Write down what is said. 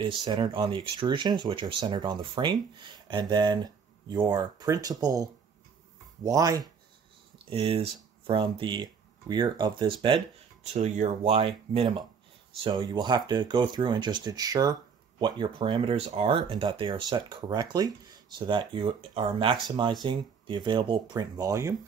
Is centered on the extrusions, which are centered on the frame, and then your printable Y is from the rear of this bed to your Y minimum. So you will have to go through and just ensure what your parameters are and that they are set correctly so that you are maximizing the available print volume.